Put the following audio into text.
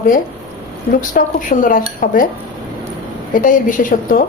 হবে, লুকসটাও খুব সুন্দর হবে, এটাই এর বিশেষত্ব।